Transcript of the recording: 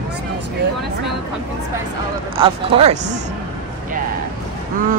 Smells good. You want to smell the pumpkin spice all over? Of course. Yeah.